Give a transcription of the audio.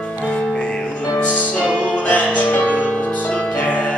It looks so natural together.